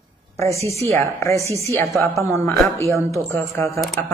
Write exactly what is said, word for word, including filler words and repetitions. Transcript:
Presisi ya, resisi atau apa, mohon maaf ya untuk ke, ke, ke apa.